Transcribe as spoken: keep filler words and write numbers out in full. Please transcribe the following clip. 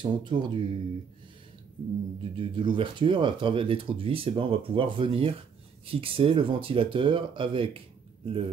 Autour du, du, de l'ouverture, à travers les trous de vis, et ben on va pouvoir venir fixer le ventilateur avec le